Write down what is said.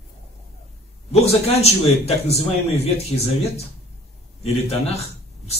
Бог заканчивает так называемый Ветхий Завет или Танах.